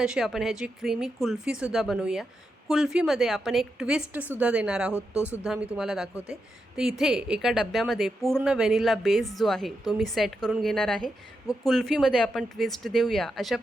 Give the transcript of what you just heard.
अशी आपण ह्याची क्रीमी कुल्फीसुद्धा बनवूया. कुल्फीमध्ये आपण एक ट्विस्टसुद्धा देणार आहोत, तो सुद्धा मी तुम्हाला दाखवते. तर इथे एका डब्यामध्ये पूर्ण व्हॅनिला बेस जो आहे तो मी सेट करून घेणार आहे व कुल्फीमध्ये आपण ट्विस्ट देऊया. अशा.